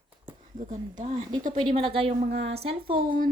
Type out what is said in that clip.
Gaganda. Dito pwede malagay yung mga cellphone.